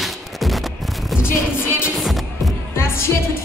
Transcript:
Диджей Туземец, нас четверть.